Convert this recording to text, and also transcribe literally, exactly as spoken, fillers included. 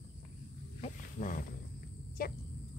はい、まるちゃん。